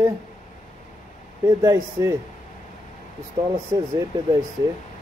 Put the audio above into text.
P10C, pistola CZ P10C.